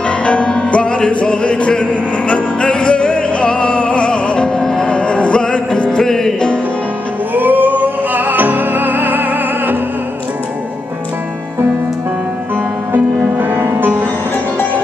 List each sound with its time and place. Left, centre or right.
0.2 s music: left
5.9 s music: centre
7.3 s music: right
13.4 s music: right